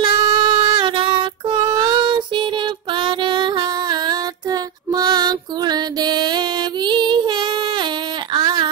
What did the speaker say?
राखो सिर पर हाथ, माँ कुल देवी है।